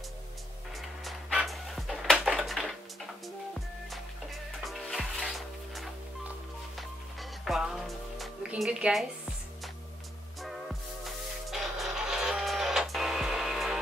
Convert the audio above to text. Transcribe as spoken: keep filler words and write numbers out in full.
Wow, looking good, guys.